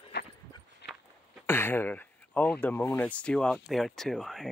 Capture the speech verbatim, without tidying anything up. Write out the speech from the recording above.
Oh, the moon is still out there too.